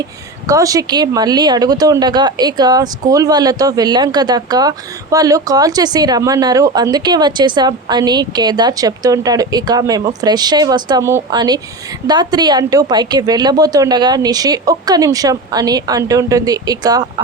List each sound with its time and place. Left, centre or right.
0.4 s speech: centre